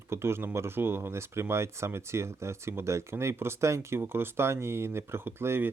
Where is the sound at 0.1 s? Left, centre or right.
Right.